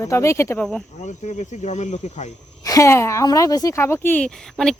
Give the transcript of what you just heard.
তবেই খেতে পাবো। আমাদের থেকে বেশি গ্রামের লোকে খায়। হ্যাঁ, আমরা বেশি খাবো কি মানে।